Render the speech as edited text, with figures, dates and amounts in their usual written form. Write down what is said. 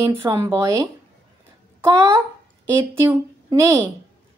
From boy. Quand es-tu né?